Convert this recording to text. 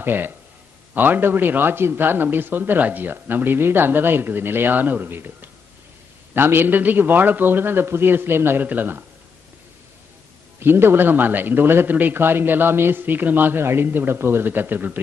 ஆண்டவருடைய ராஜ்யம் தான் நம்முடைய சொந்த ராஜ்யம். நம்முடைய வீடு அங்கதான் இருக்குது, நிலையான ஒரு வீடு. நாம் என்றென்றைக்கு வாழப்போகிறது அந்த புதிய எருசலேம் நகரத்துல தான். இந்த உலகம் அல்ல. இந்த உலகத்தினுடைய காரியங்கள் எல்லாமே சீக்கிரமாக அழிந்து விட போகிறது. கர்த்தருக்குள்.